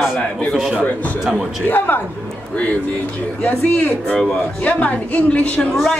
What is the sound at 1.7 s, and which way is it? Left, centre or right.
Speech, left.